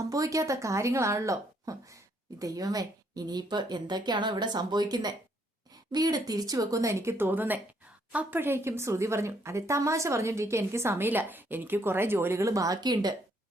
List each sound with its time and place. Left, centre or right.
0.1 s a woman's voice: right